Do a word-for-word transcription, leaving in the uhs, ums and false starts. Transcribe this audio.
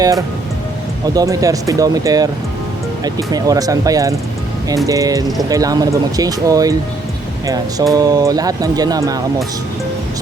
Odometer, speedometer, I think may orasan pa yan. And then kung kailangan mo na ba mag-change oil. Ayan. So lahat nandyan na, mga kamos.